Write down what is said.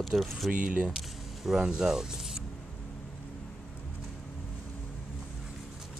Freely runs out.